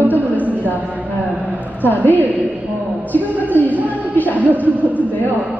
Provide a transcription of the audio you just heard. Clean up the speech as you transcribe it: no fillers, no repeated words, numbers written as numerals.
깜짝 놀랐습니다. 자, 내일 지금 같은 이 선한 눈빛이 아니었던 것 같은데요.